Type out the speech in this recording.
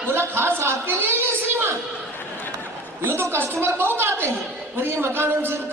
बोला खास आपके लिए ये श्रीमान, यूं तो कस्टमर बहुत आते हैं, पर ये मकान हम सिर्फ।